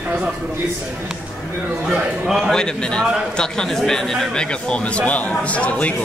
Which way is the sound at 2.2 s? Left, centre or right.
Centre.